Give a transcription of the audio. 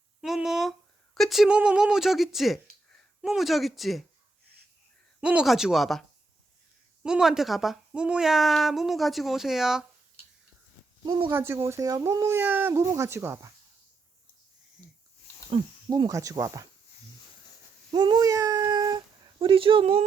무무. 그치, 무무, 무무 저기 있지? 무무 저기 있지? 무무 가지고 와봐. 무무한테 가봐. 무무야, 무무 가지고 오세요. 무무 가지고 오세요. 무무야, 무무 가지고 와봐. 응, 무무 가지고 와봐. 무무야, 우리 주호 무무.